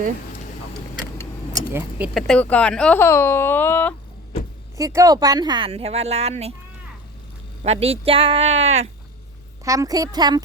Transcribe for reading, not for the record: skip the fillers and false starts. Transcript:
เดี๋ยวปิดประตูก่อน โอ้โห คือโก้ปานห่านแถวว่าร้านนี่ หวัดดีจ้า ทำคลิปทำ